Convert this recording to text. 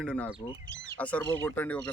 నాకు ఆ సర్వో కొట్టండి ఒక.